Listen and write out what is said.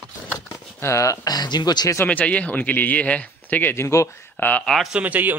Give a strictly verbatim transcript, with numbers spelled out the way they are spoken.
जिनको छः सौ में चाहिए उनके लिए ये है, ठीक है। जिनको आठ सौ में चाहिए।